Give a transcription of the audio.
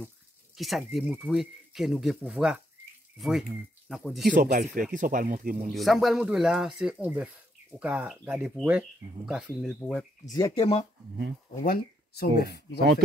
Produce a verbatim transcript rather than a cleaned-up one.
Qui ça démontre que nous avons pouvoir vrai dans condition. Qui sont pas le faire? Qui sont pas le montrer moun yo? Ça m'pral montrer là, c'est un bœuf. Ou ka garder pour ou ka filmer pour directement. Vous comprenez? Son bœuf.